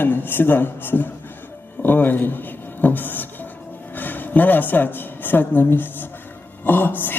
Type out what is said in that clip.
Сідай, сідай. Ой, господи. Мала, сядь, сядь на місце. О,